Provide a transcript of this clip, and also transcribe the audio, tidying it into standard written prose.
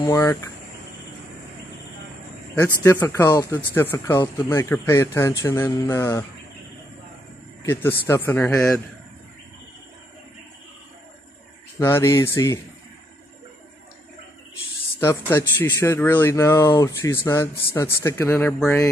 Homework. It's difficult. It's difficult to make her pay attention and get this stuff in her head. It's not easy. Stuff that she should really know, it's not sticking in her brain.